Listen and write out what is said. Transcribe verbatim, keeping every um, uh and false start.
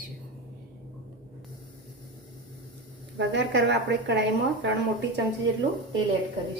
વઘાર કરવા આપણે કઢાઈમાં ત્રણ મોટી ચમચી જેટલું તેલ એડ કરીશું.